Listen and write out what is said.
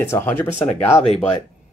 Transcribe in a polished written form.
It's 100% agave, but